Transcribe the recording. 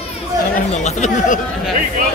I don't want him to laugh.